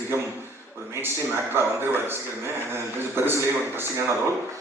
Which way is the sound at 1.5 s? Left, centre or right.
Right.